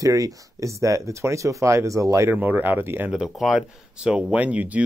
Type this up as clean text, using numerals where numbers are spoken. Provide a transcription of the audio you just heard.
Theory is that the 2205 is a lighter motor out at the end of the quad, so when you do